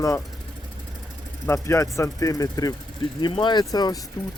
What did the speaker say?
На 5 сантиметрів піднімається ось тут.